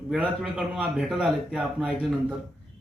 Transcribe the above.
वेळात वेळ काढून भेटायला आले ते आपण ऐकल्यानंतर.